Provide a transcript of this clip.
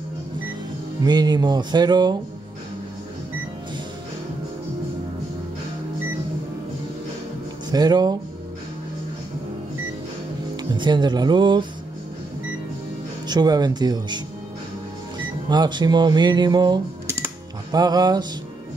Mínimo 0. 0. Enciendes la luz. Sube a 22. Máximo, mínimo. Apagas.